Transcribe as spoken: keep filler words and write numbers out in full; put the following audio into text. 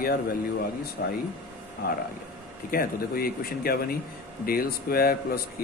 गया और वैल्यू आ गई साई आर आ गया, ठीक है। तो देखो ये इक्वेशन क्या बनी, del square plus.